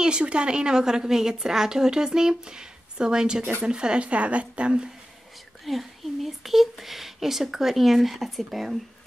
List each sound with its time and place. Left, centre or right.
0.0 s a woman's voice: centre
5.7 s speech: centre